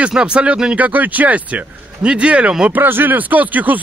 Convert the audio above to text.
Абсолютно никакой части. Неделю мы прожили в скотских условиях.